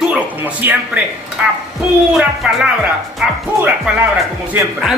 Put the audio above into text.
Duro como siempre, a pura palabra como siempre.